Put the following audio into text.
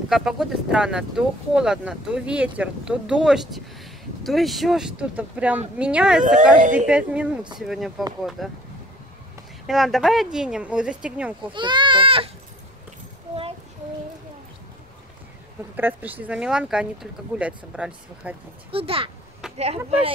Такая погода странная, то холодно, то ветер, то дождь, то еще что-то. Прям меняется каждые 5 минут сегодня погода. Милан, давай оденем, ой, застегнем кофточку. Мы как раз пришли за Миланкой, они только гулять собрались выходить. Куда?